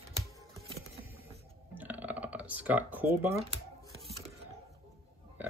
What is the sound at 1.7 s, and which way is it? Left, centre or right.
Typing, centre.